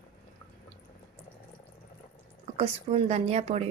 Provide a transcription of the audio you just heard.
ఒక స్పూన్ ధనియా పొడి.